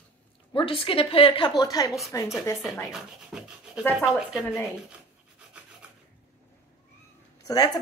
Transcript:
We're just going to put a couple of tablespoons of this in there because that's all it's going to need. So that's